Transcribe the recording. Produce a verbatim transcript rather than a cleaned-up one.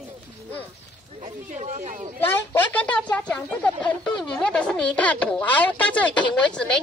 嗯，来，我要跟大家讲，这个盆地里面的是泥炭土。好，到这里停为止，没。